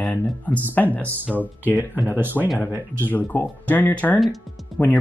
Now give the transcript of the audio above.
And unsuspend this, so get another swing out of it, which is really cool. During your turn, when your